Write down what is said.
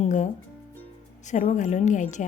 हिंग सर्व घालून घ्यायचे.